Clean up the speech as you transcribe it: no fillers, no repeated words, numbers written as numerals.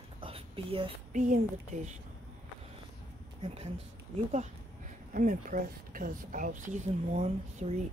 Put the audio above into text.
Of BFB Invitational. And Pence, you got, I'm impressed because out of season 1, 3,